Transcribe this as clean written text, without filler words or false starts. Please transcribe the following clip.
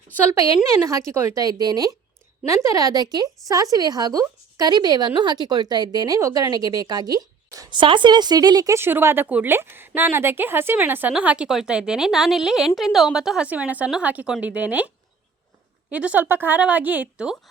ಸ್ವಲ್ಪ ಎಣ್ಣೆಯನ್ನು ಹಾಕಿಕೊಳ್ತಾ ಇದ್ದೇನೆ. ನಂತರ ಅದಕ್ಕೆ ಸಾಸಿವೆ ಹಾಗೂ ಕರಿಬೇವನ್ನು ಹಾಕಿಕೊಳ್ತಾ ಇದ್ದೇನೆ ಒಗ್ಗರಣೆಗೆ ಬೇಕಾಗಿ. ಸಾಸಿವೆ ಸಿಡಿಲಿಕ್ಕೆ ಶುರುವಾದ ಕೂಡಲೇ ನಾನು ಅದಕ್ಕೆ ಹಸಿಮೆಣಸನ್ನು ಹಾಕಿಕೊಳ್ತಾ ಇದ್ದೇನೆ. ನಾನಿಲ್ಲಿ 8ರಿಂದ 9 ಹಸಿಮೆಣಸನ್ನು ಹಾಕಿಕೊಂಡಿದ್ದೇನೆ. ಇದು ಸ್ವಲ್ಪ ಖಾರವಾಗಿಯೇ ಇತ್ತು.